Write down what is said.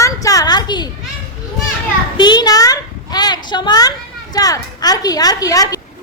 4। আর কি? 3 আর 1 সমান 4। আর কি? আর কি? আর কি?